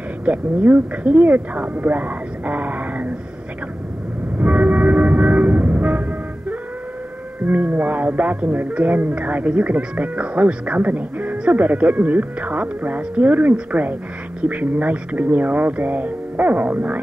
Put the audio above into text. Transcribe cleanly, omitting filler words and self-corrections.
Get new Clear Top Brass and sick 'em. Meanwhile, back in your den, Tiger, you can expect close company. So better get new Top Brass deodorant spray. Keeps you nice to be near all day or all night.